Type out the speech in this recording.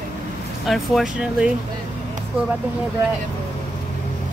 Unfortunately, we're about to head back.